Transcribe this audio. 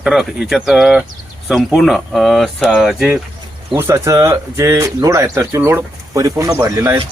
Truck याच्यात संपूर्ण जे ऊसाचं जे लोड आहे तर तो लोड परिपूर्ण भरलेला आहे.